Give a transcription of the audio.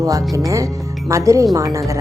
உருவாக்கின மதுரை மாநகர.